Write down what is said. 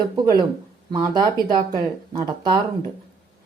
ുകളും മാതാപിതാക്കൾ നടത്താറുണ്ട്.